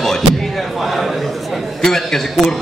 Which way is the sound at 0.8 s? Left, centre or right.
Centre.